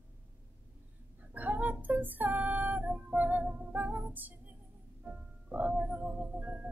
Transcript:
나 같은 사람 만나지 마요.